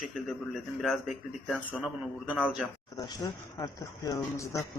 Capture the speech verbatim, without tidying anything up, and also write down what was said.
Şekilde bürledim. Biraz bekledikten sonra bunu buradan alacağım. Arkadaşlar, artık pilavımızı da